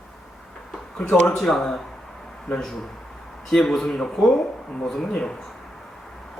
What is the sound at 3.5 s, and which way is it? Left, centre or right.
Speech, centre.